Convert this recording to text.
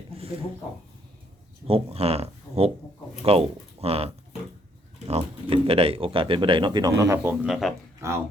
เป็น 69 65 695 เอาเป็นไปได้โอกาสเป็นไปได้เนาะพี่น้องเนาะครับผมนะครับ เอา